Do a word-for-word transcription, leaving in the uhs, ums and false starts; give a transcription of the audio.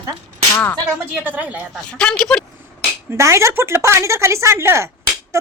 हा. सगळं म्हणजे एकच राहिलाय आता. थांब की पुढे. नाही जर फुटलं, पाणी जर खाली सांडलं. तर.